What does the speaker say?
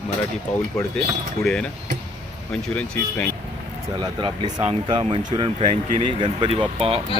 मराठी पाऊल पडते पुढे आहे ना, मंचुरियन चीज फ्रँक. चला तर आपली सांगता मंचुरियन फ्रँकीनी. गणपती बाप्पा.